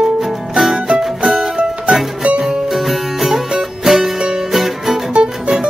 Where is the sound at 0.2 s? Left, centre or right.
Centre.